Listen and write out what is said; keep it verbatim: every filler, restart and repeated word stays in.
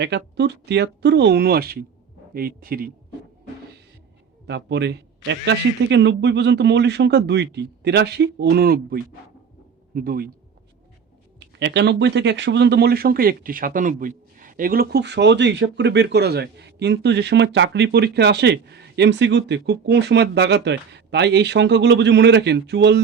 একাত্তর, তিয়াত্তর ও উনআশি, এই থ্রি। তারপরে একাশি থেকে নব্বই পর্যন্ত মৌলিক সংখ্যা দুইটি, তিরাশি ও উননব্বই, দুই। একানব্বই থেকে একশো পর্যন্ত মৌলিক সংখ্যা একটি, সাতানব্বই। এগুলো খুব সহজে হিসাব করে বের করা যায়, কিন্তু যে সময় চাকরি পরীক্ষা আসে এমসিকিউতে খুব কম সময় দাগাতে হয়, তাই এই সংখ্যাগুলো বুঝে মনে রাখেন। চুয়াল্লিশ।